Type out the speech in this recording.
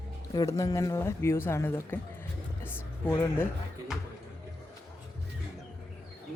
ഇവിടുന്ന് ഇങ്ങനെയുള്ള വ്യൂസാണ് ഇതൊക്കെ. പൂളുണ്ട്.